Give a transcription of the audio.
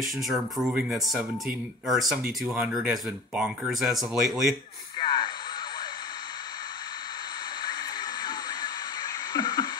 Are improving. That 17 or 7200 has been bonkers as of lately. Guy.